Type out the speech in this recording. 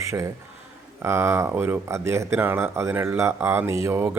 ഒരു അദ്ദേഹത്തിനാണ് അതിനുള്ള ആ നിയോഗം.